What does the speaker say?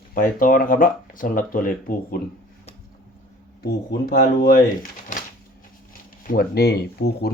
ไปต่อนะครับเนาะสำหรับตัวเลขปู่ขุน ปู่ขุนพารวย งวดนี้ปู่ขุน